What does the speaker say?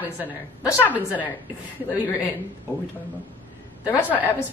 Center. The shopping center that we were in. What were we talking about? The restaurant atmosphere.